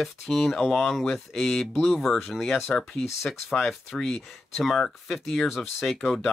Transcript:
15, along with a blue version, the SRP 653, to mark 50 years of Seiko.